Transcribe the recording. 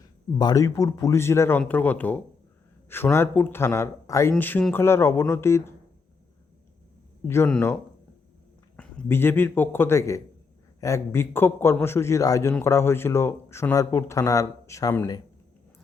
Baruipur police জেলার অন্তর্গত সোনারপুর থানার আইন শৃঙ্খলার অবনতির জন্য বিজেপির পক্ষ থেকে এক বিক্ষোভ কর্মসূচির আয়োজন করা হয়েছিল সোনারপুর থানার সামনে।